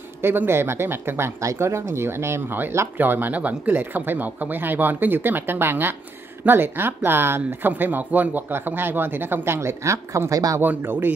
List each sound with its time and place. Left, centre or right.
0.5 s speech: right
1.4 s speech: right
3.0 s speech: right
7.7 s speech: right
10.6 s speech: right